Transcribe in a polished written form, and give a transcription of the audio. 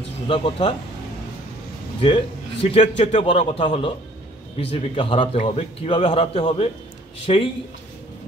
সোজা কথা যে সিটের চেয়ে বড় কথা হলো বিজেপিকে হারাতে হবে। কিভাবে হারাতে হবে সেই।